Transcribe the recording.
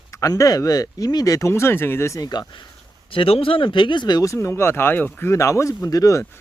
안 돼. 왜? 이미 내 동선이 정해져 있으니까. 제 동선은 100에서 150 농가가 다예요. 그 나머지 분들은.